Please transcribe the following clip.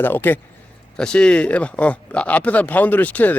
오케이. 자, 해봐. 앞에서 바운드를 시켜야 돼.